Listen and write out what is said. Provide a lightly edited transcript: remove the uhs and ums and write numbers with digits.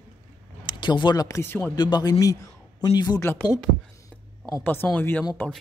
qui envoie de la pression à 2,5 bars au niveau de la pompe, en passant évidemment par le